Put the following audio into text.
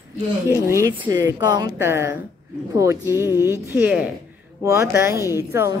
愿以此功德普及一切，我等与众。